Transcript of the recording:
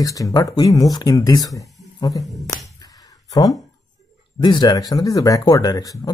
16, but we moved in this way, okay, from this direction, that is the backward direction.